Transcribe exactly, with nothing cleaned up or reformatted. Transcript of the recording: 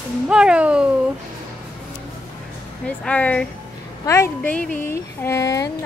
Tomorrow. Here's our white baby and